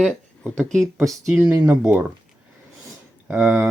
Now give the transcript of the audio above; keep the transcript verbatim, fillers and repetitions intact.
Отакий постільний набор. Е,